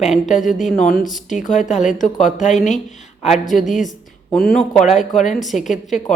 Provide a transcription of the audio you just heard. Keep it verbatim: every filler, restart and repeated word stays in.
প্যানটা যদি ননস্টিক হয় তাহলে তো কথাই নেই, আর যদি অন্য কড়াই করেন সেক্ষেত্রে।